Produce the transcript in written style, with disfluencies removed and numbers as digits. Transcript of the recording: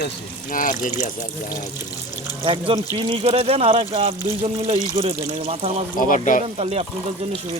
না, দেরি আছে, আর যা আছে। একজন পিন ই করে দেন, আর দুইজন মিলে ই করে দেন, ওই মাথার মাছগুলো বাদ দিয়ে দেন, তাহলে আপনাদের জন্য সুবিধা।